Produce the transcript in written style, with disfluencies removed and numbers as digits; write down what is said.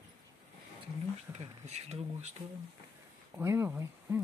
Ты не думаешь, например, пойти в другую сторону? Ой-ой-ой.